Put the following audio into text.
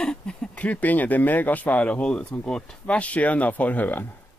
Krype inn i det megasvære hullet som går tvers igjennom forhaugen.